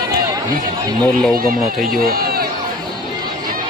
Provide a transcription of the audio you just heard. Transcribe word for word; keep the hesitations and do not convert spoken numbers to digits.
મોરલો ઉગમણો થઈ ગયો.